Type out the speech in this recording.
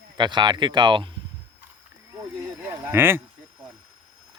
ก็ขาดคือเก่า เฮ้